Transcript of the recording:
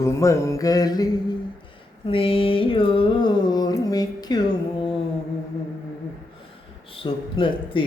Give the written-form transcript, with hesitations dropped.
സുമംഗലി നീയോർമ്മിക്കുമോ സ്വപ്നത്തിൽ?